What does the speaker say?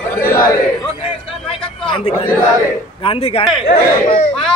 లోకేష్ గారి నాయకత్వం. గాంధీ గాంధీ.